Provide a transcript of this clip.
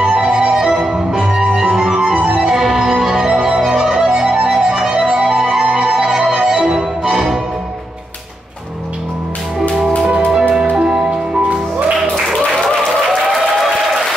(no speech)